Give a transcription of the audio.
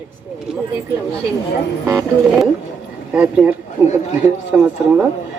Dudekula Hussain sir. Happy సంవత్సరంలో.